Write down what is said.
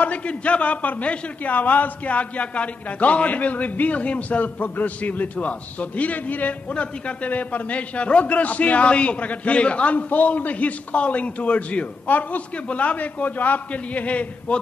लेकिन जब आप परमेश्वर की आवाज के आज्ञाकारी रहते हैं, God will reveal himself progressively to us. तो धीरे धीरे उन्नति करते हुए परमेश्वर अपने आप को प्रकट Progressively, he will करेगा। Unfold his calling towards you. और उसके बुलावे को जो आपके लिए है वो।